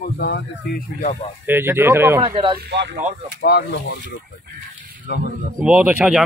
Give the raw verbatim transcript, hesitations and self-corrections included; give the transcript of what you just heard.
मुल्तान, तहसील शुजाबाद। ये जी देख रहे हो। अपना केड़ा जी? पाक लाहौर ग्रुप। पाक लाहौर ग्रुप है जी, जबरदस्त। बहुत अच्छा।